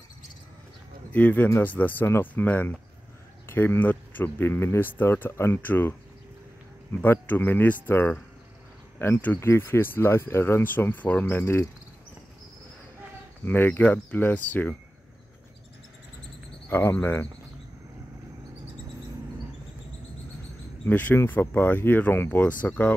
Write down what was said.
Even as the Son of Man came not to be ministered unto, but to minister and to give his life a ransom for many. May God bless you. Amen. Mihring Fapa hi rawngbawl saka.